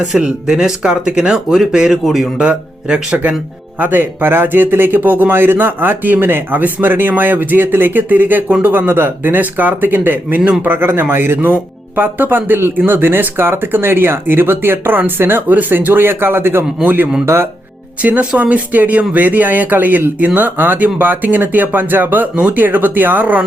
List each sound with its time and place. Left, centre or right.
0.2 s speech: centre
2.4 s speech: right
3.8 s speech: right
10.7 s speech: right
11.9 s speech: right
17.2 s speech: right
18.0 s speech: right